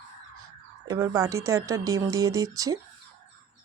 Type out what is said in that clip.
এবার বাটিতে একটা ডিম দিয়ে দিচ্ছি।